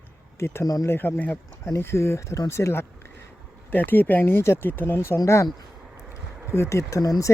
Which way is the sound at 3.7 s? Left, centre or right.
Left.